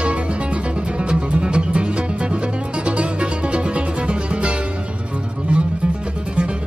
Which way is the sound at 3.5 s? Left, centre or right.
Right.